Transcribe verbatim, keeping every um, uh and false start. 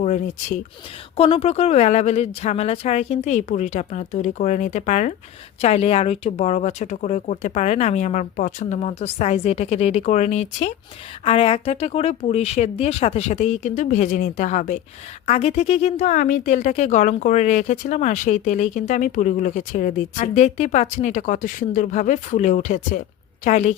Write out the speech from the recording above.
করে নিচ্ছি। কোনো প্রকার বেলাবেলির ঝামেলা ছাড়াই কিন্তু এই পুরিটা আপনারা তৈরি করে নিতে পারেন। চাইলে আরও একটু বড় বা ছোটো করে করতে পারেন। আমি আমার পছন্দ মতো সাইজে এটাকে রেডি করে নিচ্ছি। আর একটা একটা করে পুরি শেপ দিয়ে সাথে সাথেই কিন্তু ভেজে নিতে হবে। আগে থেকে কিন্তু আমি তেলটাকে গরম করে রেখেছিলাম, আর সেই তেলেই কিন্তু আমি পুরিগুলোকে ছেড়ে দিচ্ছি। আর দেখতেই পাচ্ছেন এটা কত সুন্দরভাবে ফুলে উঠেছে। চাইলে।